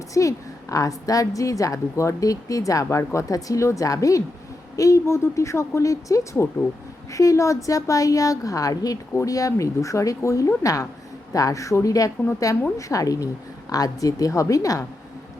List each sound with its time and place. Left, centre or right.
0.1 s a woman's voice: left